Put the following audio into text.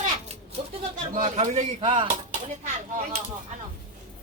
মা খাবি নাকি? খা। থাল হ হ হ আনো।